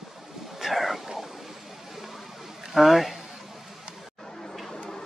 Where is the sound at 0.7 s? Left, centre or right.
Centre.